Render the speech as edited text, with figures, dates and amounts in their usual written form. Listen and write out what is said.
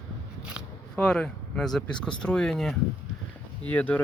Фари не запіскоструєні. Є, до